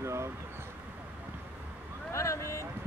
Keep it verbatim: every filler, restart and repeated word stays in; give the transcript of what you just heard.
Job.